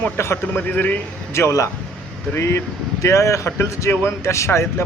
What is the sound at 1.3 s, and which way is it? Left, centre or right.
Speech, left.